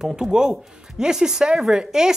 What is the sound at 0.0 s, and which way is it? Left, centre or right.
Speech, centre.